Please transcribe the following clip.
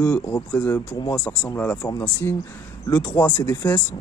2, pour moi, ça ressemble à la forme d'un cygne. Le 3, c'est des fesses.